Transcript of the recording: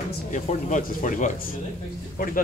Yeah, $40 is $40. $40.